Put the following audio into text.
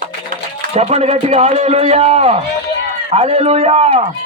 చెప్పండి గట్టిగా హల్లెలూయా, హల్లెలూయా.